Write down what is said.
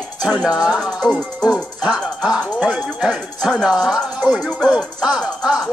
Turn up, ooh, ooh, ha, ha, hey, hey, turn up, ooh, ooh, ah, ah.